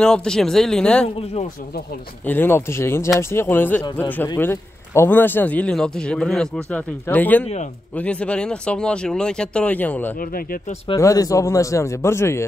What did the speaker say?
Olib tashlaymiz 50 ni. Telefon qilishaversin, xudo xohlasa. 50 ni olib tashlaylik. Jamshid aka, qo'lingizni bir ushlab qo'yaylik. Obunachilarimiz 50 ni olib tashlaylik. Bir Qo'yni ham ko'rsating. Lekin o'tgan safar endi hisobini olish, ulardan kattaroq ekan ular. Ulardan katta sifat. Nima deysiz obunachilarimizga? Bir joyga.